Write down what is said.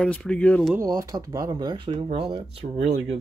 Is pretty good. A little off top to bottom, but actually overall that's a really good.